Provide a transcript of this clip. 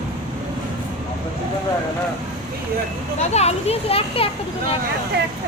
দাদা আলু দিয়েছো একটা একটা, দুটো না, একটা।